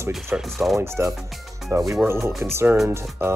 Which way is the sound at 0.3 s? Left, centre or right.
Right.